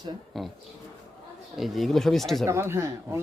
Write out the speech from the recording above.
এই যে এগুলো সব স্টিচ হবে। হ্যাঁ।